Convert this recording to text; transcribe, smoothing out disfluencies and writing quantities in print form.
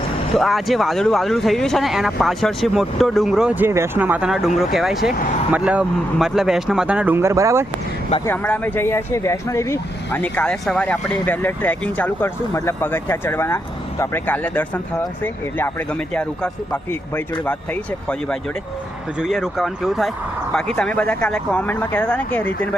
તો આ જે વાદળું વાદળું થઈ રહ્યું છે ને, એના પાછળ છે મોટો ડુંગરો, જે વૈષ્ણવ માતાના ડુંગરો કહેવાય છે, મતલબ વૈષ્ણવ માતાના ડુંગર, બરાબર. બાકી હમણાં અમે જઈએ છીએ વૈષ્ણોદેવી અને કાલે સવારે આપણે વહેલે ટ્રેકિંગ ચાલુ કરશું, મતલબ પગથિયા ચડવાના. તો આપણે કાલે દર્શન થશે એટલે આપણે ગમે ત્યાં રોકાશું. બાકી એક ભાઈ જોડે વાત થઈ છે, ફૌજીભાઈ જોડે, તો જોઈએ રોકાવાનું કેવું થાય. બાકી તમે બધા કાલે કોમેન્ટમાં કહેતા હતા ને કે રીતેનભાઈ.